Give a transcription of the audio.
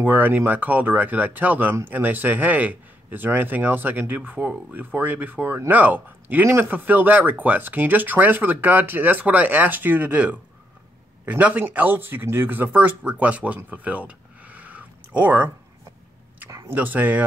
Where I need my call directed, I tell them, and they say, hey, is there anything else I can do before you before? No, you didn't even fulfill that request. Can you just transfer the god? That's what I asked you to do. There's nothing else you can do because the first request wasn't fulfilled. Or they'll say,